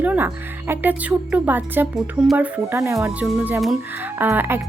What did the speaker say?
না, একটা ছোট্ট বাচ্চা প্রথমবার ফোঁটা নেওয়ার জন্য যেমন এক।